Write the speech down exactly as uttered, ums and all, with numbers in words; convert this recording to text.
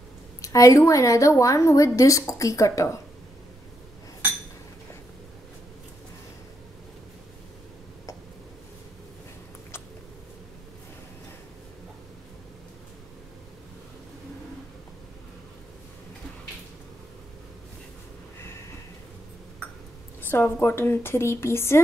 I'll do another one with this cookie cutter. So I've gotten three pieces.